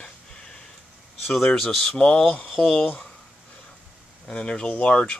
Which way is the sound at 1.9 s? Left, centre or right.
Centre.